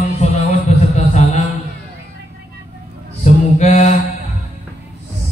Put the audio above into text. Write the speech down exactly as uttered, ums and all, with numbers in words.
Sholawat beserta salam semoga.